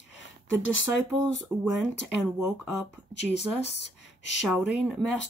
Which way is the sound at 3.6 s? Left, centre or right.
Left.